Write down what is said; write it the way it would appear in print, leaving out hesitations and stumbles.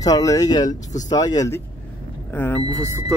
Tarlaya geldik, fıstığa geldik. Bu fıstıkta